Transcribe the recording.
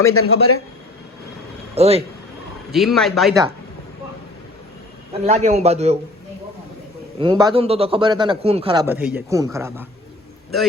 Mummy, તને ખબર હે? ઓય, જીમમાં જ બાયધા. તને લાગે હું બાધું એવું? હું બાધું ને તો ખબર હે તને, ખૂન ખરાબ થઈ જાય, ખૂન ખરાબ. દહીં.